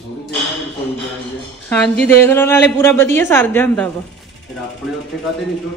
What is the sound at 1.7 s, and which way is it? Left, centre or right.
A woman's voice, centre.